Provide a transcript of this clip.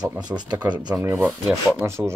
Fuck Missiles stickers, it was unreal, but yeah, Fuck Missiles.